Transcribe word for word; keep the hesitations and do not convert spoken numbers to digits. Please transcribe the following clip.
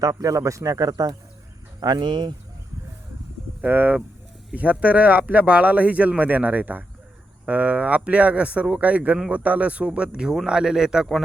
आपल्याला बसण्याकरता आणि अ, ह्या तर आपल्या बाळालाही जन्म देणार आहेत. अ, आपल्या सर्व काही गणगोताला सोबत घेऊन आलेले आहेत. कोणा.